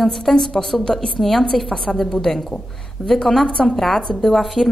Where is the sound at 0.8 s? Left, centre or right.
Left.